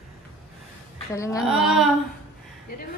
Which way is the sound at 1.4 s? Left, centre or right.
Centre.